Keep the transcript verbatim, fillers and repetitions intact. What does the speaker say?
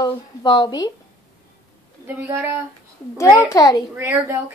Volbeat. Then we got a Delcatty. Rare, rare Delcatty.